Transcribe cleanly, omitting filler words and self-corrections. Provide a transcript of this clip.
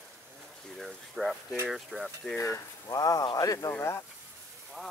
See, there's a strap there, strap there. Wow, I didn't know that.